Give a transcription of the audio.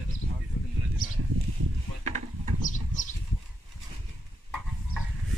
Scândură din aia.